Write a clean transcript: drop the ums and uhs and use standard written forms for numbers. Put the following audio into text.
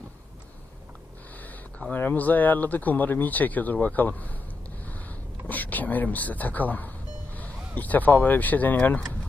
Kameramızı ayarladık. Umarım iyi çekiyordur bakalım. Şu kemerimizi de takalım. İlk defa böyle bir şey deniyorum.